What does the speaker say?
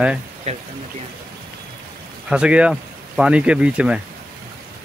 है। फंस गया पानी के बीच में।